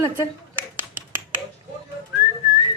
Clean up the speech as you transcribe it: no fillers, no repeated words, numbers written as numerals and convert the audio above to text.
ना, चल.